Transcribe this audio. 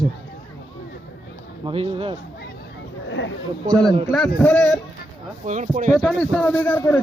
চলেন, ক্লাস 4-এর প্রথম স্থান অধিকার করে।